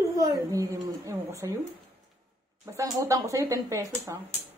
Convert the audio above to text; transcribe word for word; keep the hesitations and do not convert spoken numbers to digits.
Hindi mo, ewan ko sa'yo. Basta ang utang ko sa'yo, ten pesos ha.